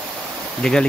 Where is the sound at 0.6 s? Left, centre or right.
Centre.